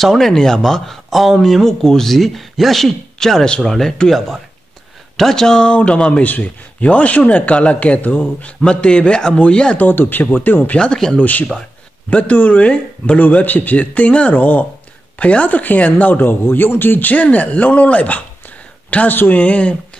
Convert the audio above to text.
ဆောင်တဲ့နေရာမှာအောင်မြင်မှုကိုစီရရှိကြတယ်ဆိုတာလည်းတွေ့ရပါတယ်။ဒါကြောင့်ဓမ္မမိတ်ဆွေယောရှုနဲ့ကာလက်ကဲ့သို့မတည်ဘဲအမွေရတော်သူဖြစ်ဖို့တင့်ကိုဘုရားသခင်အလိုရှိပါတယ်။ဘသူတွေဘလို့ပဲဖြစ်ဖြစ်သင်ကတော့ဘုရားသခင်ရဲ့နောက်တော်ကိုယုံကြည်ခြင်းနဲ့လုံးလုံးလိုက်ပါ။ဒါဆိုရင်